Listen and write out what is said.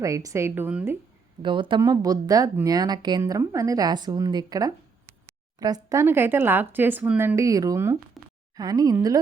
Right side ఉంది. గౌతమ బుద్ధ జ్ఞాన కేంద్రం అని రాసి ఉంది ఇక్కడ. ప్రస్తుతానికైతే లాక్ చేసి ఉందండి ఈ రూము. కానీ ఇందులో.